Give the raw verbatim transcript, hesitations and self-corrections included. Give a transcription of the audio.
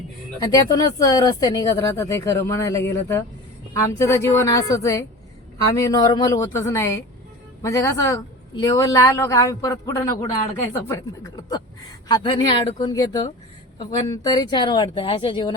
आणि त्यातूनच रस्ते निघत राहतात. हे खरं म्हणायला गेलं तर आमचं तर जीवन असंच आहे, आम्ही नॉर्मल होतच नाही. म्हणजे कसं लेवलला आलो का आम्ही परत कुठं ना कुठं अडकायचा प्रयत्न करतो, हाताने अडकून घेतो, पण तरी छान वाटतंय अशा जीवनात.